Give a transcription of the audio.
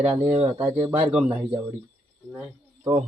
ને હતા જે બાર ગામ નાહી જા વળી. નહીં. તો.